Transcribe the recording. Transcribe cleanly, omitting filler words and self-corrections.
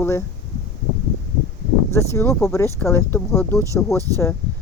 Зацвіло, побризкали в тому году чогось.